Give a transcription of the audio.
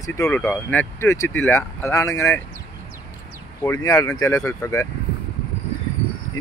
വെച്ചിട്ടുള്ളൂ കേട്ടോ, നെറ്റ് വെച്ചിട്ടില്ല. അതാണ് ഇങ്ങനെ പൊളിഞ്ഞാടുന്ന ചില സ്ഥലത്തൊക്കെ.